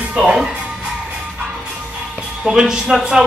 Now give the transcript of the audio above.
Stąd, to będziesz na cały